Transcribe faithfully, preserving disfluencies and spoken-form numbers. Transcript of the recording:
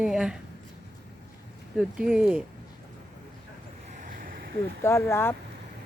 นี่ไง จุดที่ จุดต้อนรับ